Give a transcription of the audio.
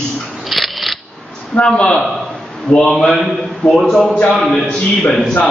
那么我们国中教你的基本上。